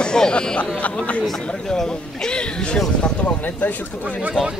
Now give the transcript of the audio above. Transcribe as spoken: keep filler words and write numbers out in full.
Vyšel, startoval hned, to je všechno to, že nestartoval.